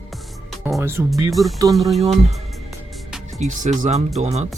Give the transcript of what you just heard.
Ось у Бівертон район. Такий Сезам Donuts.